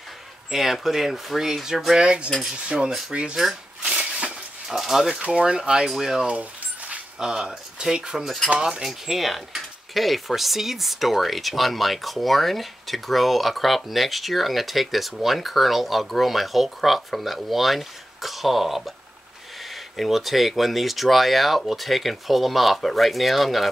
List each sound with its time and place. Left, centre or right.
0.5 s speech: centre
2.0 s speech: right
3.8 s a sound: right
4.6 s speech: centre